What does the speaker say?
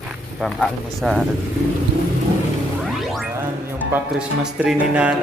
Pang almusal. Yan, yung pa-Christmas tree ni Nanay.